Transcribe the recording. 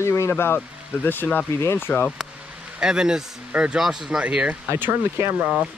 Arguing about that this should not be the intro. Evan is, or Josh is not here. I turned the camera off.